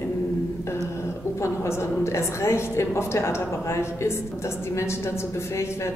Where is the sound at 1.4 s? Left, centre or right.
Left.